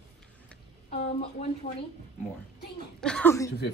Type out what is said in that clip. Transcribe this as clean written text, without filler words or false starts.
120. More. Dang it. 250.